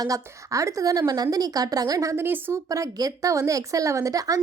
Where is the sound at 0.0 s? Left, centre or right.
Right.